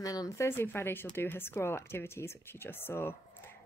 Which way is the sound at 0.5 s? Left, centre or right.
Left.